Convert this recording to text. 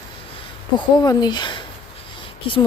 Похований якийсь.